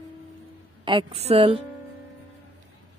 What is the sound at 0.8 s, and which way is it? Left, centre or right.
Music, centre.